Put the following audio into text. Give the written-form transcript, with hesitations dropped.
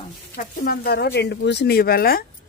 కత్తి మందారం 2 పూసినాయి ఇవాళ.